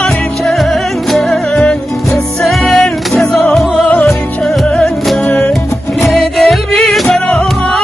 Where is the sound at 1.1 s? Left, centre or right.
Centre.